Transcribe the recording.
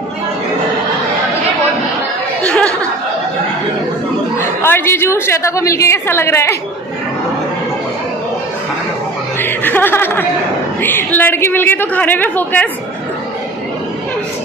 और जीजू, श्वेता को मिलके कैसा लग रहा है? लड़की मिल गई तो खाने पे फोकस।